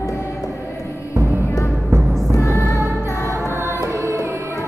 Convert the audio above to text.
Santa María.